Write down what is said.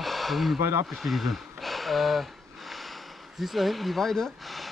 Warum wir beide abgestiegen sind. Siehst du da hinten die Weide?